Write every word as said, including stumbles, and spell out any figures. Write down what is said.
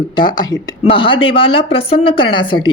आहेत. महादेवाला प्रसन्न करण्यासाठी.